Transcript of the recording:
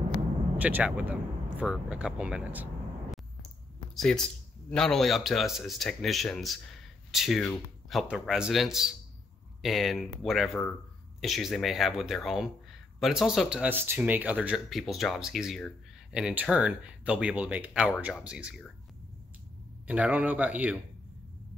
Chit chat with them for a couple minutes. See, it's not only up to us as technicians to help the residents in whatever issues they may have with their home, but it's also up to us to make other people's jobs easier. And in turn, they'll be able to make our jobs easier. And I don't know about you,